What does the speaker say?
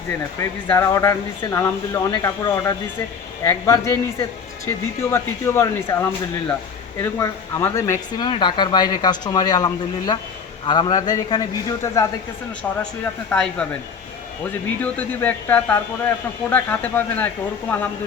যে না ফেব্রিক্স যারা অর্ডার নিচ্ছেন আলহামদুলিল্লাহ, অনেক কাপড় অর্ডার দিছে, একবার যে নিছে সে দ্বিতীয়বার তৃতীয়বার নিছে আলহামদুলিল্লাহ। এরকম আমাদের ম্যাক্সিমাম ঢাকার বাইরে কাস্টমারই আলহামদুলিল্লাহ। আর আমাদের এখানে ভিডিওটা যা দেখতেছেন সরাসরি আপনি তাই পাবেন। ওই যে ভিডিওতে দিবে একটা, তারপরে আপনার প্রোডাক্ট হাতে পাবেন একটা, ওরকম আলহামদুলিল্লাহ।